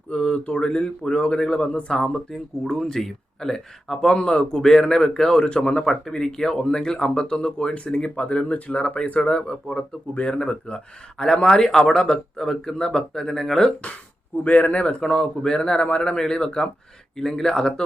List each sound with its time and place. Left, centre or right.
0.1 s speech: left
2.0 s speech: centre
4.1 s speech: left
5.8 s speech: centre; by 9.3 s left
9.3 s speech: left
14.4 s speech: left
15.0 s speech: centre